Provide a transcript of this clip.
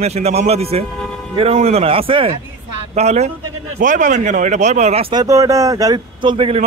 মেশিনটা মামলা দিছে, এরকম কিন্তু না আছে। তাহলে ভয় পাবেন কেন? এটা ভয় পাবেন, রাস্তায় তো এটা গাড়ি চলতে গেলে।